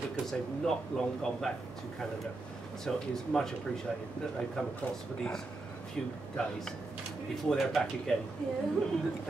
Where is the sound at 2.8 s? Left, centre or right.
Centre.